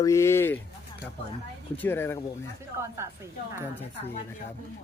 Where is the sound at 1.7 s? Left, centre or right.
Centre.